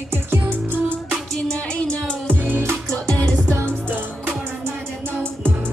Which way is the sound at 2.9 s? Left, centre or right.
Left.